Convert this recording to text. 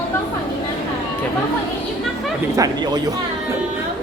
ต้องฝั่งนี้นะคะ เก็บ ต้องฝั่งนี้ยิ้มนะคะ พอดีถ่ายวิดีโออยู่ สาม